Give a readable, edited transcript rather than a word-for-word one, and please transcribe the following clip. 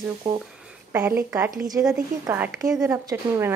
को पहले काट लीजिएगा। देखिए काट के अगर आप चटनी बना